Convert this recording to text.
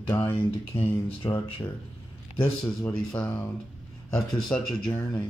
Dying, decaying structure. This is what he found after such a journey.